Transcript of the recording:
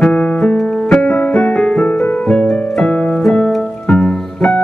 (no speech)